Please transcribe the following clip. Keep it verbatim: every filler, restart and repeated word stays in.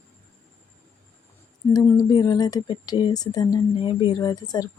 ఇంతకుముందు బీరువాలో అయితే పెట్టేసేదాన్నండి. బీరువా అయితే సరిపో.